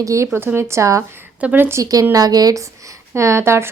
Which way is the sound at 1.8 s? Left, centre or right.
Right.